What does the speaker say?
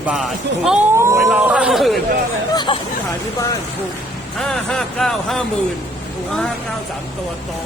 บาทถูก โอ้ หวยเรา50,000อธิษฐานที่บ้านถูก559 50,000ถูก559สามตัวตรง